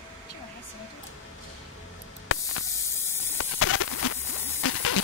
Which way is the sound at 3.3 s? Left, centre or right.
Left.